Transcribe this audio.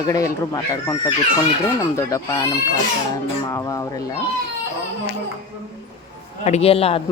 ಹೊರಗಡೆ ಎಲ್ಲರೂ ಮಾತಾಡ್ಕೊತ ಕೂತ್ಕೊಂಡಿದ್ರು, ನಮ್ಮ ದೊಡ್ಡಪ್ಪ, ನಮ್ಮ ಕಾಕ, ನಮ್ಮ ಮಾವ ಅವರೆಲ್ಲ. ಅಡುಗೆ ಎಲ್ಲ.